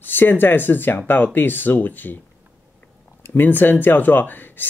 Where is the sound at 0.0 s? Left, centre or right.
Left.